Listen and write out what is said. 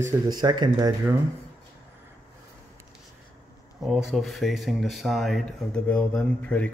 This is the second bedroom, also facing the side of the building. Pretty